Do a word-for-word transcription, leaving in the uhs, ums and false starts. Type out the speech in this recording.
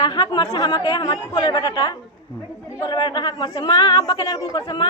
হাঁক মারছে আমাকে, আমার কোলের বেটাটা, কোলের বেটাটা হাঁক মারছে, মা আব্বা কেন এরকম করছে মা?